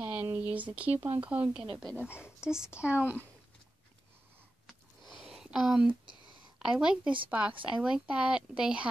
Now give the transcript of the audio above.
Can use the coupon code, get a bit of discount. I like this box. I like that they